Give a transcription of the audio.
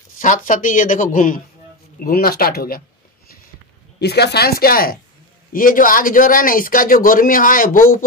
साथ साथ ही ये देखो घूमना स्टार्ट हो गया। इसका साइंस क्या है, ये जो आग जल रहा है ना, इसका जो गर्मी है वो ऊपर।